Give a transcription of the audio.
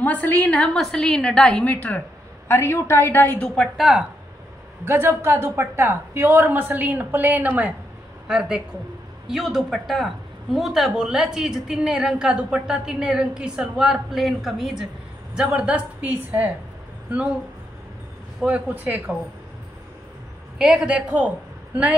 Muslin है, muslin 2.5 metre, और you tie dye दुपट्टा, गजब का दुपट्टा, pure muslin plane में। और देखो यू दुपट्टा, मुंह ते बोले चीज, तीने रंग का दुपट्टा, तीने रंग की सलवार, प्लेन कमीज, जबरदस्त पीस है। नू कोई कुछ एक हो। एक देखो नए।